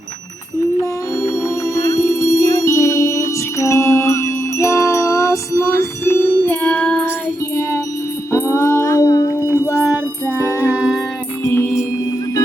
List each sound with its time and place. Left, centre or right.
0.8 s music: left
6.7 s music: centre
8.3 s music: left
9.0 s music: left
9.4 s music: right
11.4 s music: left